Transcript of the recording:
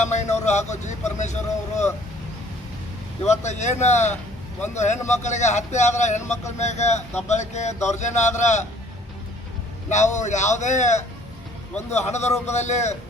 ಸಿದ್ದರಾಮಯ್ಯನವರು ಹಾಗೂ ಜಿ ಪರಮೇಶ್ವರ್ ಅವರು ಇವತ್ತು ಏನು ಒಂದು ಹೆಣ್ಣು ಮಕ್ಕಳಿಗೆ ಹತ್ಯೆ ಆದ್ರೆ, ಹೆಣ್ಮಕ್ಳ ಮ್ಯಾಗ ದಬ್ಬಾಳಿಕೆ ದೌರ್ಜನ್ಯ ಆದ್ರೆ ನಾವು ಯಾವುದೇ ಒಂದು ಹಣದ ರೂಪದಲ್ಲಿ.